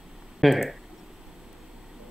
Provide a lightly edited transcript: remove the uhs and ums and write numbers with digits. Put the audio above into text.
হ্যাঁ।